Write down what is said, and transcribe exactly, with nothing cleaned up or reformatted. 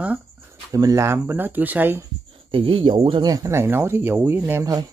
Đó. Thì mình làm bên đó chưa xây. Thì ví dụ thôi nha, cái này nói thí dụ với anh em thôi.